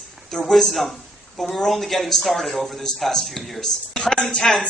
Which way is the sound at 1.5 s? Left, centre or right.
Centre.